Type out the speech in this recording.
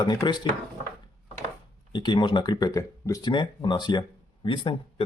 Пристрій, який можна кріпити до стіни. У нас є відстань.